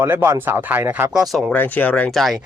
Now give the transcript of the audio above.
อลเลย์บอลสาวไทยนะครับก็ส่งแรงเชียร์แรงใจ